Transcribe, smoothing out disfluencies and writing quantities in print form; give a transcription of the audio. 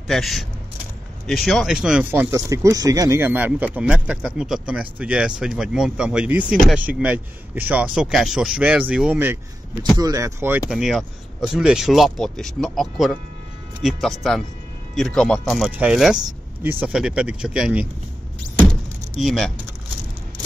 És ja, és nagyon fantasztikus, igen, már mutatom nektek, tehát mutattam ezt ugye ezt, hogy vagy mondtam, hogy vízszintesig megy, és a szokásos verzió még, hogy föl lehet hajtani az üléslapot, és na akkor itt aztán irgalmatlan nagy hely lesz, visszafelé pedig csak ennyi. Íme.